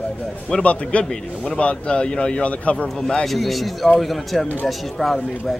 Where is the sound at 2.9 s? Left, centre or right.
Centre.